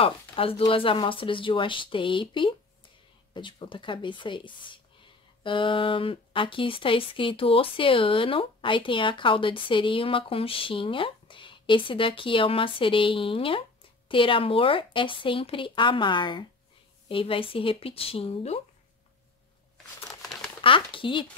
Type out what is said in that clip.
Ó, as duas amostras de washi tape. De ponta cabeça esse. Aqui está escrito oceano, aí tem a cauda de sereia e uma conchinha. Esse daqui é uma sereinha. Ter amor é sempre amar. E aí vai se repetindo. Aqui